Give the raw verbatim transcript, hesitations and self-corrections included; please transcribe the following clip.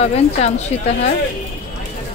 পাবেন চাঁদ সীতাহার।